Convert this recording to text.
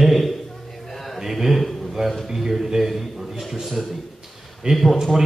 Amen. Amen. We're glad to be here today on Easter Sunday. April